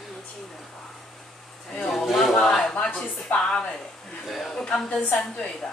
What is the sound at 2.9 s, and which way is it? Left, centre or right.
Speech, left.